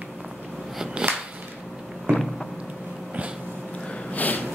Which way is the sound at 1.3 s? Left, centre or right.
Right.